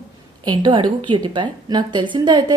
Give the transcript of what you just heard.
ఏంటో అడుగు క్యూటీపై, నాకు తెలిసిందే అయితే.